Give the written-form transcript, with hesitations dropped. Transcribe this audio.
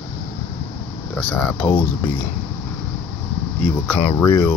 That's how it's supposed to be. Either come real.